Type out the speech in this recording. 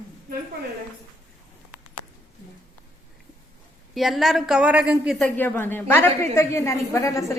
ಎಲ್ಲರೂ ಕವರ್ ಆಗಂಕಿ ತೆಗಿಯೋ ಬಾನೆ. ಬಾರಪ್ಪಿ, ತೆಗಿಯ, ನನಗೆ ಬರಲ್ಲ ಸರಿ.